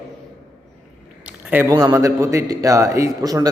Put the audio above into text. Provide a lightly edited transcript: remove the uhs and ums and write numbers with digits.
এবং আমাদের প্রতিটি এই প্রশ্নটা।